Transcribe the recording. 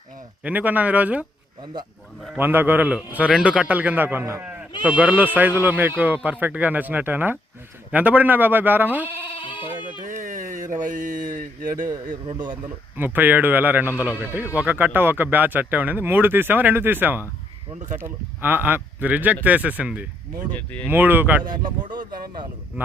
ఎన్ని కొన్నాం ఈరోజు? 100. 100 గొర్రెలు. సో రెండు కట్టల కింద కొన్నాం. సో గొర్రెలు సైజులు మీకు పర్ఫెక్ట్గా నచ్చినట్టేనా? ఎంత పడినా బాబాయ్ బేరమా? 31 27 200. 37,201. ఒక కట్ట ఒక బ్యాచ్ అట్టే ఉండింది. మూడు తీసామా, రెండు తీసామా? రెండు కట్టలు. రిజెక్ట్ చేసేసింది. మూడు. మూడు కట్ట. దాంట్లో మూడు, దాంట్లో నాలుగు.